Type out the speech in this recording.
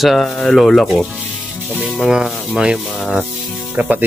Sa lola ko, kami mga kapatid.